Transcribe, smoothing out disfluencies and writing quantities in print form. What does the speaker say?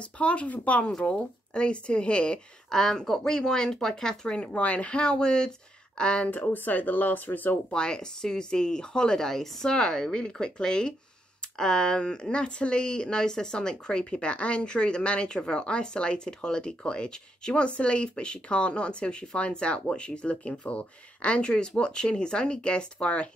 As part of a bundle, these two here, got Rewind by Catherine Ryan Howard and also The Last Resort by Susie Holliday. So, really quickly, Natalie knows there's something creepy about Andrew, the manager of her isolated holiday cottage. She wants to leave, but she can't, not until she finds out what she's looking for. Andrew is watching his only guest via a